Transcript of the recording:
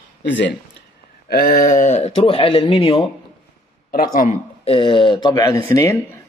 زين، تروح على المنيو رقم طبعا 2.